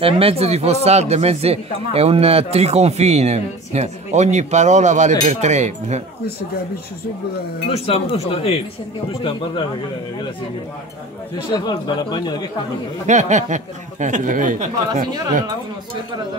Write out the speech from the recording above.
È mezzo di Fossalta, mezzo, è un triconfine. Ogni parola vale per tre. Questo capisce subito. Noi stiamo a parlare che la signora. Se si fa la bagnata, che cosa? Ma la signora non la conosco, io parlo.